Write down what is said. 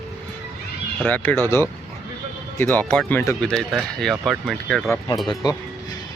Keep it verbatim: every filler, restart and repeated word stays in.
ರ್ಯಾಪಿಡೋದು ಇದು ಅಪಾರ್ಟ್ಮೆಂಟಿಗೆ ಬಿದ್ದೈತೆ. ಈ ಅಪಾರ್ಟ್ಮೆಂಟ್ಗೆ ಡ್ರಾಪ್ ಮಾಡಬೇಕು.